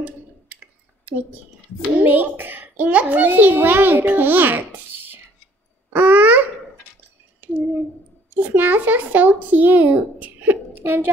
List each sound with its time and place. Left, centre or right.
2.0 s a child's voice: right
5.9 s a sound: right
8.3 s a child's voice: right